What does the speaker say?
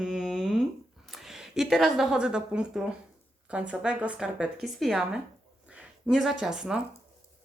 I teraz dochodzę do punktu końcowego skarpetki. Zwijamy. Nie za ciasno.